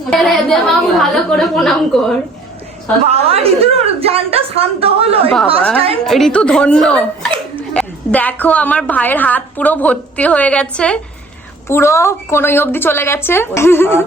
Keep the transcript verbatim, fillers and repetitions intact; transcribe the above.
দে বাবু, ভালো করে প্রণাম কর। বাবা, ঋতুর জানটা শান্ত হলো। বাবা, ঋতু ধন্য। দেখো আমার ভাইয়ের হাত পুরো ভর্তি হয়ে গেছে, পুরো কোনোই অবধি চলে গেছে।